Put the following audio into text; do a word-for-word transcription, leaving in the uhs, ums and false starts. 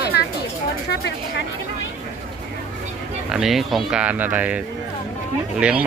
มากี่คนช่วยเป็นชั้นนี้ได้ไหม อันนี้โครงการอะไร เลี้ยง